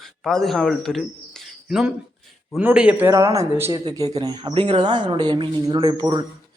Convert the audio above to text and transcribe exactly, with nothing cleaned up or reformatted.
பாதுகாவல் பெறு. இன்னும் உன்னுடைய பேரால நான் இந்த விஷயத்தை கேட்குறேன் அப்படிங்கிறது தான் இதனுடைய மீனிங், இதனுடைய பொருள்.